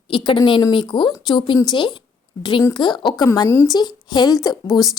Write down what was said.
ఇక్కడ నేను మీకు చూపించే డ్రింక్ ఒక మంచి హెల్త్ బూస్టర్.